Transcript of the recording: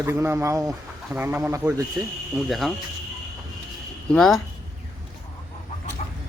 দেখুন না, মাও রান্না বান্না করে দিচ্ছে, তুমি দেখাও। কি মা?